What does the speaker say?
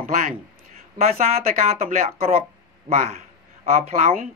ផ្លាញដោយសារតែការទម្លាក់គ្រាប់បាទផ្លោង។